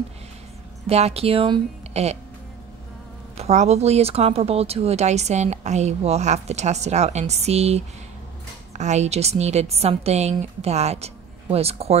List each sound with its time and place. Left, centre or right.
0.8 s speech: right
3.3 s speech: right